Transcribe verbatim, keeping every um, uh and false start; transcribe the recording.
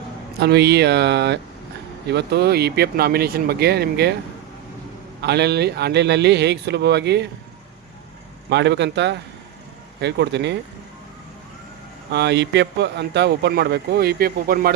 ನಾನು ಈ ಆ, ಇವತ್ತು E P F nomination ಬಗ್ಗೆ ನಿಮಗೆ ಆನ್ಲೈನಲ್ಲಿ ಆನ್ಲೈನಲ್ಲಿ ಹೇಗೆ ಸುಲಭವಾಗಿ ಮಾಡಬೇಕಂತ ಹೇಳ್ಕೊಡ್ತೀನಿ. E P F ಅಂತ ಓಪನ್ ಮಾಡಬೇಕು. E P F open.